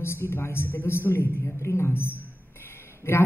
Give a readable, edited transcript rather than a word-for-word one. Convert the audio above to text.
20. stoletja pri nas.